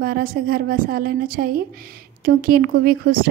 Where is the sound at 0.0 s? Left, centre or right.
Right.